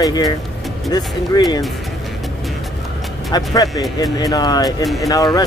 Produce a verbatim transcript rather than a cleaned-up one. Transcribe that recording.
Right here, this ingredients, I prep it in in uh in, in our restaurant.